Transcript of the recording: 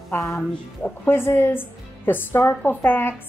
quizzes, historical facts.